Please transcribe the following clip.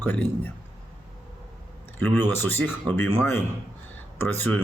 Покоління. Люблю вас усіх, обіймаю, працюємо.